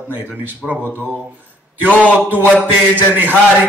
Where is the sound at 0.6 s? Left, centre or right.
Centre.